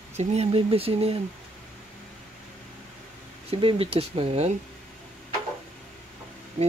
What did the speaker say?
Sino yan, baby? Sino yan? Si Baby Chess ba yan?